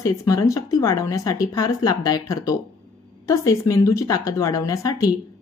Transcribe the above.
तसेच स्मरणशक्ती वाढवण्यासाठी फारच लाभदायक ठरतो. तसेच मेंदूची ताकद वाढवण्यासाठी.